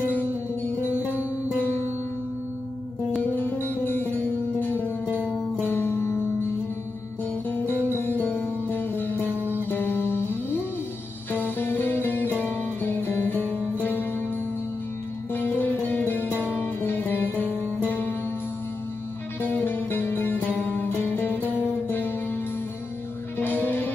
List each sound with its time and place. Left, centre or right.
0.1 s music: left
3.2 s music: left
7.4 s music: left
15.3 s music: left
19.4 s music: left